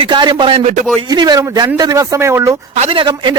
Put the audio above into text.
കാര്യം പറയാൻ വിട്ടുപോയി. ഇനി വെറും 2 ദിവസമേ ഉള്ളൂ. അതിനകം എന്റെ